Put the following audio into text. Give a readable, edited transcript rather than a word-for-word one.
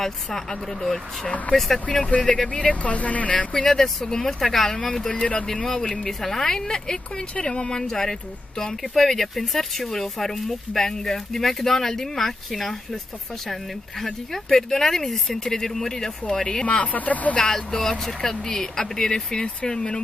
Salsa agrodolce. Questa qui non potete capire cosa non è. Quindi adesso con molta calma mi toglierò di nuovo l'Invisalign e cominceremo a mangiare tutto. Che poi, vedi, a pensarci, io volevo fare un mukbang di McDonald's in macchina. Lo sto facendo in pratica. Perdonatemi se sentirete rumori da fuori, ma fa troppo caldo. Ho cercato di aprire il finestrino il meno